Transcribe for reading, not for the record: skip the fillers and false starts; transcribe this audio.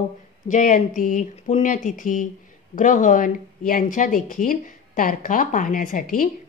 जयंती, पुण्यतिथी, ग्रहण यांच्या देखील तारखा पाहण्यासाठी.